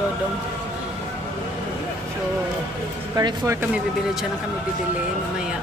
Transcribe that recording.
Dodong. So, Carrefour kami bibili. Diyan na kami bibili mamaya.